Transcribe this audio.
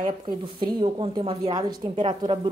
Época do frio ou quando tem uma virada de temperatura.